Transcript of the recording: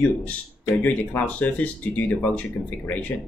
Use the Yuedi Cloud service to do the voucher configuration.